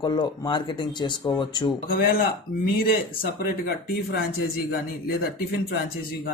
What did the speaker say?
Marketing చేసుకోవచ్చు. ఒకవేళ మీరే సపరేట్ గా టీ ఫ్రాంచైజీ కానీ లేదా టిఫిన్ ఫ్రాంచైజీ.